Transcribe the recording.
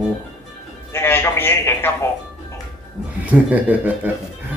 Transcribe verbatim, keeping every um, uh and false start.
ยังไงก็มีให้เห็นครับผม